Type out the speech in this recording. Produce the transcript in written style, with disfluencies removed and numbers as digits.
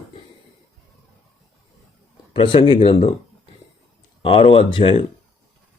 ప్రసంగి గ్రంథం 6వ అధ్యాయం.